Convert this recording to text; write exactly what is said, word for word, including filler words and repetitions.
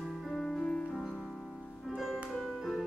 (no speech)